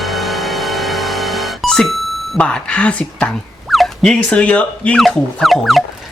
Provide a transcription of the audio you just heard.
10 บาท 50 ตังค์ยิ่งซื้อเยอะยิ่งถูกครับผม